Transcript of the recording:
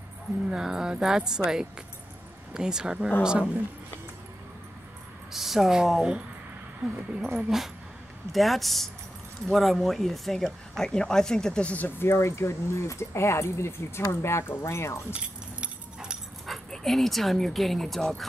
No, that's like Ace Hardware or something. So that would be horrible. That's what I want you to think of. I think that this is a very good move to add, even if you turn back around. Anytime you're getting a dog